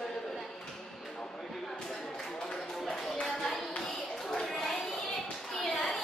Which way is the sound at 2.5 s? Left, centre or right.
Centre.